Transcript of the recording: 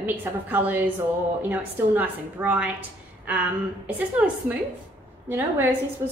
Mix up of colors, or, you know, it's still nice and bright. It's just not as smooth, you know, whereas this was